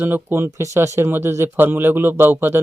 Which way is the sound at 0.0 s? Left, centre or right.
Right.